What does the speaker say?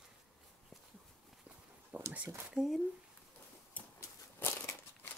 Bought myself them.